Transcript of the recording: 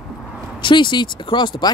Three seats across the back.